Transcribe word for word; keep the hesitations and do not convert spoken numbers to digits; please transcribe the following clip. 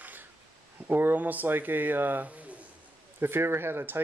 Or almost like a, uh, if you ever had a tight